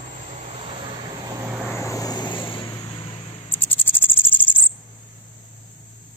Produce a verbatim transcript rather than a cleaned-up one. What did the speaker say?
(no speech)